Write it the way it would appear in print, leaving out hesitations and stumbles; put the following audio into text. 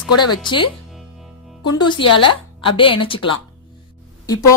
கூட வச்சு குண்டூசியால அப்படியே இணைச்சிக்கலாம். இப்போ